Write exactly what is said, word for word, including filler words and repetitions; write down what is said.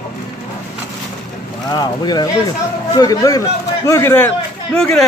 Wow, look at that. Look at look at look at look at that. Look at that.